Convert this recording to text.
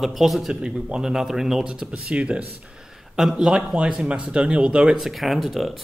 Positively with one another in order to pursue this. Likewise in Macedonia, although it's a candidate,